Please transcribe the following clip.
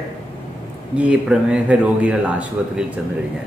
ഈ പ്രമേഹ രോഗികൾ ആശുപത്രിയിൽ ചെന്ന് കഴിഞ്ഞാൽ